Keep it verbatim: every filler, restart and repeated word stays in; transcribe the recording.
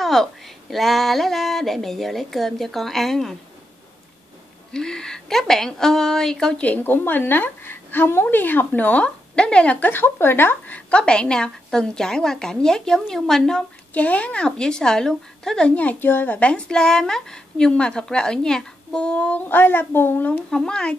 La la la, để mẹ vô lấy cơm cho con ăn. Các bạn ơi, câu chuyện của mình á, không muốn đi học nữa, đến đây là kết thúc rồi đó. Có bạn nào từng trải qua cảm giác giống như mình không? Chán học dễ sợ luôn, thích ở nhà chơi và bán slime á. Nhưng mà thật ra ở nhà buồn ơi là buồn luôn, không có ai.